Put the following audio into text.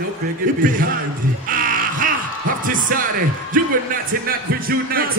Behind. Aha! I've decided you were not reunited.